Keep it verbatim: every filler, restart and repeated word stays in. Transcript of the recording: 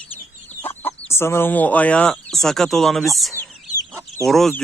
Sanırım o ayağı sakat olanı biz horoz.